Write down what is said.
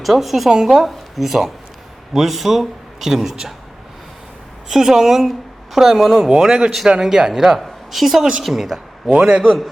수성과 유성, 물수, 기름유자. 수성은 프라이머는 원액을 칠하는 게 아니라 희석을 시킵니다. 원액은